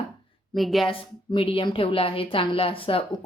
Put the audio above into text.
मी gas medium ठेवला आहे, चांगला असा.